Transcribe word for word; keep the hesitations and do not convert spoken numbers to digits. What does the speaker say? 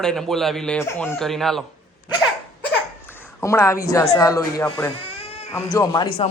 એને બોલાવી લે ફોન કરીને. હાલો, હમણાં આવી જશે. હાલો, એ આપણે આમ જો મારી સામે.